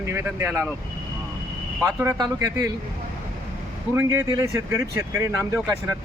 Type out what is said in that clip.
निवेदन द्यायला आलो होतो. पाचोरा तालुक्यातील कुरुंगे येथील गरीब शेतकरी नामदेव काशीनाथ.